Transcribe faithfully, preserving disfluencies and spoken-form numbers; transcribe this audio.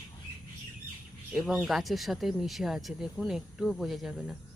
এবং গাছের সাথে মিশে আছে, দেখুন একটুও বোঝা যাবে না।